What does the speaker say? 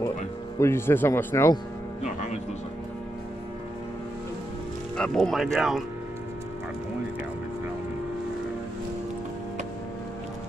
What did you say something about snow? No, how am I supposed to? I pulled mine down. I'm pulling it down, but it's not.